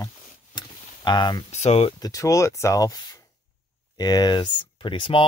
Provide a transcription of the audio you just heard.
So the tool itself is pretty small.